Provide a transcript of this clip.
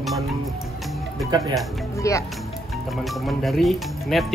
Teman dekat ya. Iya. Teman-teman dari net.